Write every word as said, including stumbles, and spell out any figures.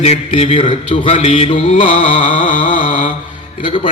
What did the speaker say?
ഞെട്ടി വിറച്ചു ഖലീലുള്ളാ. ഇതൊക്കെ.